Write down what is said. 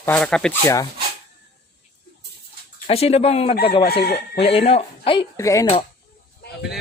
Para kapit siya. Ay, sino bang naggagawa? Si Kuya Ino? Ay, Kuya Ino.